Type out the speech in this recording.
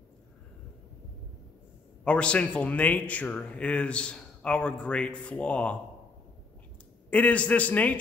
Our sinful nature is our great flaw. It is this nature